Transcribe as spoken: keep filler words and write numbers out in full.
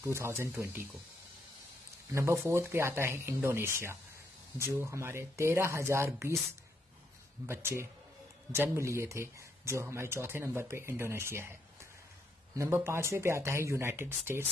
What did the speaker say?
दो हज़ार बीस को। नंबर फोर्थ पे आता है इंडोनेशिया, जो हमारे तेरह हज़ार बीस बच्चे जन्म लिए थे, जो हमारे चौथे नंबर पे इंडोनेशिया है। नंबर पाँचवें पे आता है यूनाइटेड स्टेट्स।